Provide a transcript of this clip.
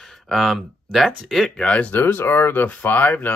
That's it, guys. Those are the 5. Now,